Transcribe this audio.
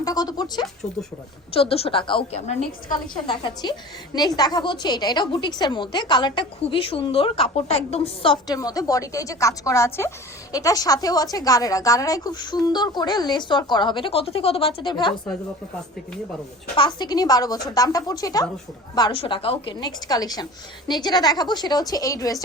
কত পড়ছে? 1400 টাকা। 1400 টাকা। ওকে, আমরা নেক্সট কালেকশন দেখাচ্ছি। নেক্সট দেখাবো হচ্ছে এটা। এটাও বুটিক্সের মধ্যে, কালারটা খুবই সুন্দর, কাপড়টা একদম সফটের মধ্যে, বডিতে এই যে কাজ করা আছে, এটার সাথেও আছে গারারা। গারারায় খুব সুন্দর করে লেস ওয়ার্ক করা হবে। এটা কত থেকে কত বাচ্চাদের ভাইয়া? এটাও সাইজ হবে আপনার 5 থেকে নিয়ে 12 বছর। 5 থেকে নিয়ে 12 বছর। দামটা পড়ছে এটা 1200 টাকা। 1200 টাকা। ওকে, next collection. Next যেটা দেখাবো সেটা হচ্ছে এই ড্রেসটা।